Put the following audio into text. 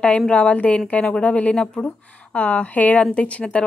Time రావాలి దేనికైనా కూడా. వెళ్ళినప్పుడు హెయిర్ అంతా ఇచ్చిన తర్వాత.